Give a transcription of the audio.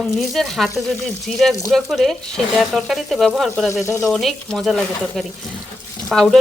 নিজের হাতে যদি জিরা গুঁড়া করে সেটা তরকারিতে ব্যবহার করা যায় তাহলে অনেক মজা লাগে তরকারি। পাউডার।